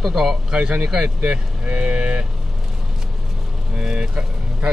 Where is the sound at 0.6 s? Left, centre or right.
Right.